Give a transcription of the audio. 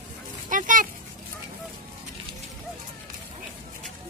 Shavkat.